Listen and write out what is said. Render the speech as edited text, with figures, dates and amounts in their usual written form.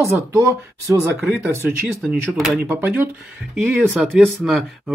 Зато все закрыто, все чисто, ничего туда не попадет. И, соответственно,